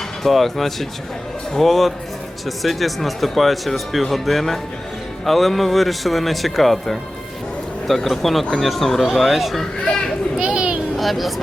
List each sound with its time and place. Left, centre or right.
0.2 s speech: centre
10.3 s children playing: centre
10.9 s speech: centre